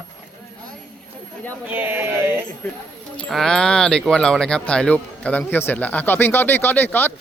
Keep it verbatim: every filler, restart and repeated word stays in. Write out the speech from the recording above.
Yes. อ่าเด็กอ้วนเรานะครับ ถ่ายรูปกำลังเที่ยวเสร็จแล้วอ่ะกอดพิงกอดดิกอดดิกอด